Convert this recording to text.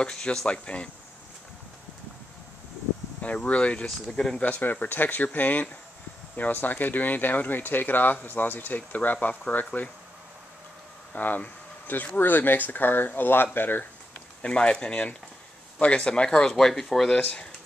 Looks just like paint. And it really just is a good investment. It protects your paint. You know, it's not going to do any damage when you take it off, as long as you take the wrap off correctly. Just really makes the car a lot better, in my opinion. Like I said, my car was white before this.